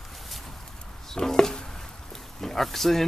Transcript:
So, die Achse hin.